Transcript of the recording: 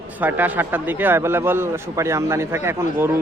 6টা 7টার দিকে অ্যাভেলেবল সুপারি আমদানি থাকে। এখন গরু।